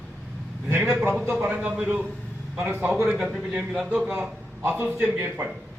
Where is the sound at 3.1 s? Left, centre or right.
Centre.